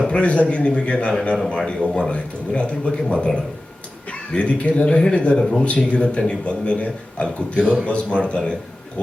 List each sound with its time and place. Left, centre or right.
0.1 s a man's voice: left
5.4 s speech: centre
5.6 s a man's voice: left